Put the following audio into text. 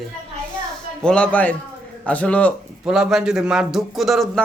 পোলা পাইন আসলে পোলা পাইন যদি মার দুঃখ দরদ না।